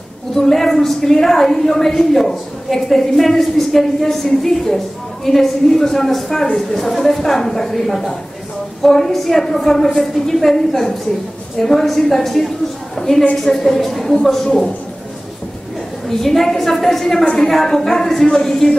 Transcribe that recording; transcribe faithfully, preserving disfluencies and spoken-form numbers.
Που δουλεύουν σκληρά ήλιο με ήλιο, εκτεθειμένες στις καιρικές συνθήκες, είναι συνήθως ανασφάλιστες αφού δεν φτάνουν τα χρήματα. Χωρίς ιατροφαρμακευτική περίθαλψη, ενώ η σύνταξή τους είναι εξευτελιστικού ποσού. Οι γυναίκες αυτές είναι μακριά από κάθε συλλογική.